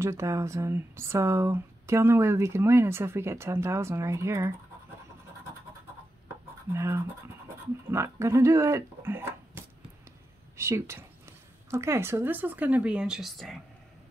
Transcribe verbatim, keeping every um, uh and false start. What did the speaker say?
hundred thousand. So the only way we can win is if we get ten thousand right here. No, not gonna do it. Shoot. Okay, so this is gonna be interesting.